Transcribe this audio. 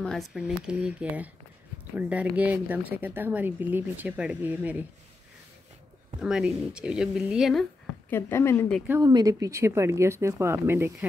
नमाज़ पढ़ने के लिए गया है और डर गया एकदम से, कहता हमारी बिल्ली पीछे पड़ गई है मेरी, हमारी नीचे जो बिल्ली है ना, कहता है मैंने देखा वो मेरे पीछे पड़ गया, उसने ख्वाब में देखा।